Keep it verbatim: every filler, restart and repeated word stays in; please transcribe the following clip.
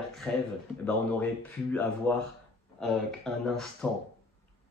Crève, eh ben on aurait pu avoir euh, un instant.